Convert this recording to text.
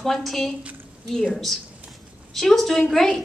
20 years. She was doing great.